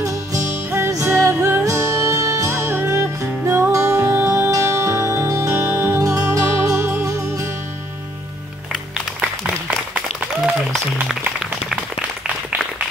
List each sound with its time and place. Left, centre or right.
0.0 s music: right
4.3 s music: right
5.9 s music: right
9.2 s applause: right
10.7 s music: centre